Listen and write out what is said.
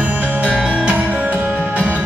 (no speech)